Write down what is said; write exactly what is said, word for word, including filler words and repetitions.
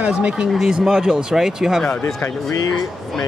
Is making these modules, right? You have Yeah, this kind. We make.